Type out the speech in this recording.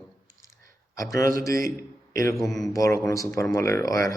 আপনারা যদি এরকম বড় কোনো সুপার মলের ওয়্যার।